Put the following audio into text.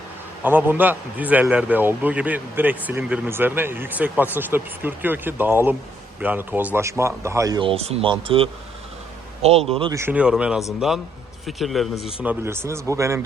Ama bunda dizellerde olduğu gibi direkt silindirin üzerine yüksek basınçta püskürtüyor ki dağılım, yani tozlaşma daha iyi olsun mantığı olduğunu düşünüyorum en azından. Fikirlerinizi sunabilirsiniz. Bu benim.